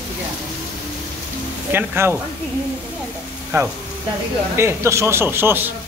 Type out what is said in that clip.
केन खाऊ? खाऊ। ए, त्यो सस हो, सस।